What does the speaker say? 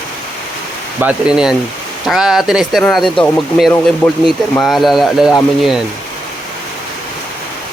Battery na yan. Tsaka tinester na natin to. Kung meron kayong voltmeter, malalaman nyo yan.